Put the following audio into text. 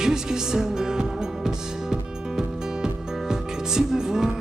Juste que ça me hante, que tu me vois.